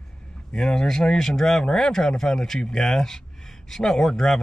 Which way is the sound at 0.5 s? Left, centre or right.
Centre.